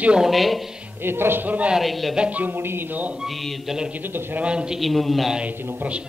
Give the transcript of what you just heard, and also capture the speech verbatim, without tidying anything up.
E trasformare il vecchio mulino dell'architetto Fioravanti in un night, in un prossimo.